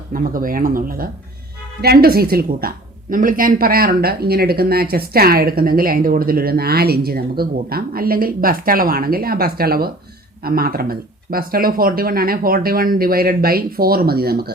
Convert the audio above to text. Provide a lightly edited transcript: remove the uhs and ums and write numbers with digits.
നമുക്ക് വേണമെന്നുള്ളത്. രണ്ട് സൈസിൽ കൂട്ടാം. ഞാൻ പറയാറുണ്ട്, ഇങ്ങനെ എടുക്കുന്ന ചെസ്റ്റാണ് എടുക്കുന്നെങ്കിൽ അതിന്റെ കൂടുതലൊരു 4 ഇഞ്ച് നമുക്ക് കൂട്ടാം. അല്ലെങ്കിൽ ബസ്റ്റ് അളവാണെങ്കിൽ ആ ബസ്റ്റ് അളവ് മാത്രം മതി. ബസ്റ്റ് അളവ് 41 ആണെങ്കിൽ 41 ഡിവൈഡഡ് ബൈ 4 മതി നമുക്ക്.